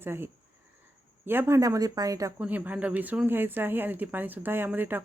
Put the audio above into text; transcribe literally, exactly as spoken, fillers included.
आहे. या भांड्यामध्ये पाणी टाकून हे भांडं विसळून घ्यायचं आहे आणि ते पाणीसुद्धा यामध्ये टाकून.